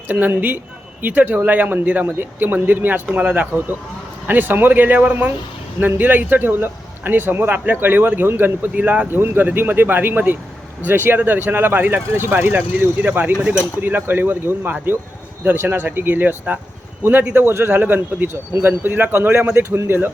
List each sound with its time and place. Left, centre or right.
0.1 s a man's voice: right
8.7 s a man's voice: centre
13.4 s speech: centre
13.8 s a man's voice: right